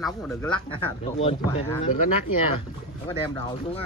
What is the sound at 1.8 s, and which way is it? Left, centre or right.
Speech, left.